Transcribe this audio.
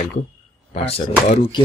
पार्ट्सहरू। अरू के?